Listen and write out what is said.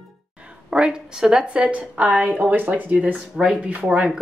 All right, so that's it. I always like to do this right before I